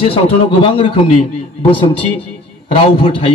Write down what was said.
सावथुनाव गोबां रोखोमनि बोसोनथि रावफोर थायो।